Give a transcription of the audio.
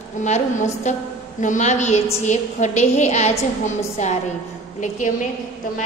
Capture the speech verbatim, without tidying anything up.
અમારું મસ્તક નમાવીએ છીએ. ખડે હે આજ હમ સારે, એટલે કે અમે તમારી.